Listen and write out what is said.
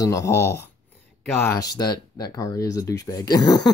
And oh, gosh, that card is a douchebag.